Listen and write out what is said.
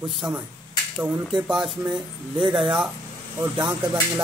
उस समय, तो उनके पास में ले गया और डाक बंगला।